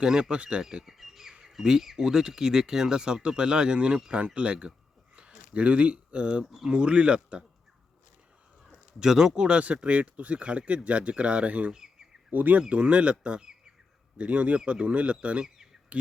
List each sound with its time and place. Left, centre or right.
0.0 s speech: centre
0.9 s speech: centre
1.3 s bird: centre
1.8 s speech: centre; by 4.7 s right
5.1 s a sound: right
6.7 s speech: right
9.0 s speech: centre; by 11.7 s right
11.7 s bird: centre
12.3 s speech: right
12.6 s speech: right